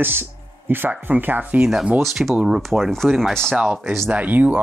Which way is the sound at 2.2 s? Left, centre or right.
Centre.